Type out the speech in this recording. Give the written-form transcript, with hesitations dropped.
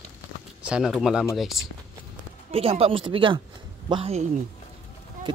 Sana rumah lama, guys. Pegang, Pak, musti pegang. Bahaya ini.